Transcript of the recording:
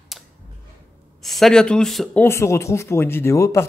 Salut à tous, on se retrouve pour une vidéo.